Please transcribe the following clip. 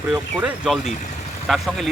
প্রয়োগ করে জল দিয়ে দিই। তার সঙ্গে।